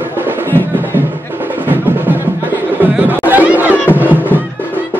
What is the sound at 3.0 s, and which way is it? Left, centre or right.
Chatter, right.